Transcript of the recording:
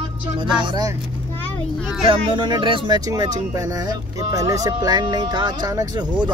मजा आ रहा है। तो हम दोनों ने dress matching matching पहना है कि पहले से प्लान नहीं था, अचानक से हो।